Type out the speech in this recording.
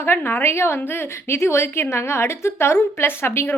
நிறைய வந்து நிதி ஒதுக்கியிருந்தாங்க. அடுத்து தருண் ப்ளஸ் அப்படிங்கிற.